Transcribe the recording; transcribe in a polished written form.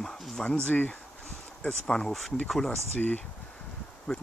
Wannsee, S-Bahnhof Nikolassee mit